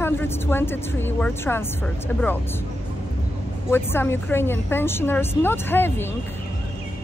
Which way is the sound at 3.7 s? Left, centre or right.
Centre.